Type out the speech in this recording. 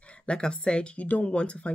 Like I've said, you don't want to find